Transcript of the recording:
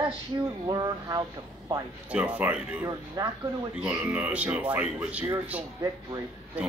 Unless you learn how to fight, To fight, dude. You're not going to You're gonna learn achieve in your life to fight with Jesus. Spiritual victory that